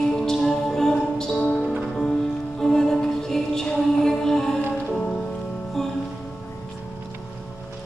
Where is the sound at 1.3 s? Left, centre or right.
Left.